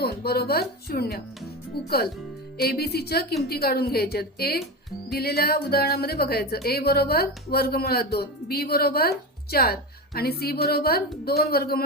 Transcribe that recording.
2 बरोबर 0. उकल. एबीसीच्या किमती काढून घ्यायच्यात. ए दिलेल्या उदाहरणामध्ये बघायचं, ए बरोबर वर्गमुळात 2, बी बरोबर 4 आणि सी बरोबर 2 वर्गमुळात.